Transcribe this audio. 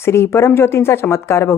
श्री परमज्योतींचा चमत्कार.